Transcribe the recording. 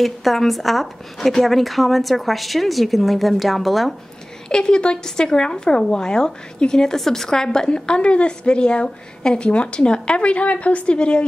A thumbs up. If you have any comments or questions, you can leave them down below. If you'd like to stick around for a while, you can hit the subscribe button under this video. And if you want to know every time I post a video,